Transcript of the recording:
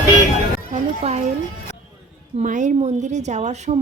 Hello Payel, মায়ের মন্দিরে যাওয়ার সময়।